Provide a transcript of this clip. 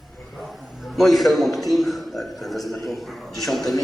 No i Helmond Team, tak, tutaj wezmę to 10.